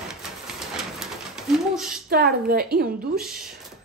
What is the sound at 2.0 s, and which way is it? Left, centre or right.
A woman's voice, right.